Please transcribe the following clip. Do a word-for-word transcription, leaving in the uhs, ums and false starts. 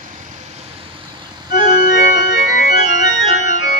(no speech)